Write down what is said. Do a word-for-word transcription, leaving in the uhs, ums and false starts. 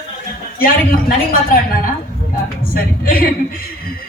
ಯಾರಿಗೆ? ನನಗೆ ಮಾತ್ರ ಅಣ್ಣನ? ಸರಿ.